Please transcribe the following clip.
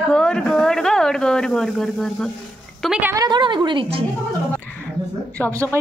ঘোর ঘোর ঘোর ঘোর ঘোর ঘোর ঘোর ঘোর। তুমি ক্যামেরা ধরো, আমি ঘুরে দিচ্ছি। সবসময়।